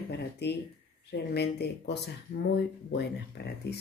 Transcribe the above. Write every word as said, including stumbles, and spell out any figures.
Para ti, realmente cosas muy buenas para ti.